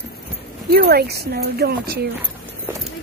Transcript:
You like snow, don't you?